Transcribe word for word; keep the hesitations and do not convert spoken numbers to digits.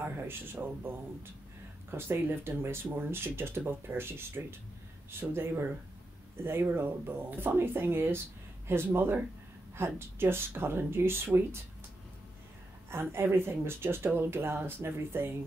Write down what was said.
Our house is all bombed because they lived in Westmoreland Street, just above Percy Street. So they were, they were all bombed. The funny thing is, his mother had just got a new suite and everything was just all glass and everything.